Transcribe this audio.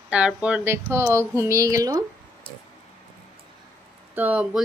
তারপর দেখো ও ঘুমিয়ে গেল। তো।